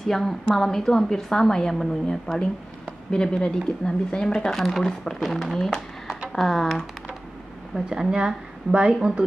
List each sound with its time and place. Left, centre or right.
0.0 s speech: centre
7.7 s speech: centre